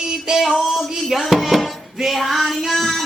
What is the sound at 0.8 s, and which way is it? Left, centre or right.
Music, centre.